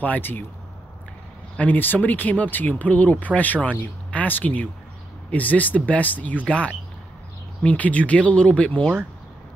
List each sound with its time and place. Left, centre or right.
0.2 s speech: left
1.6 s speech: left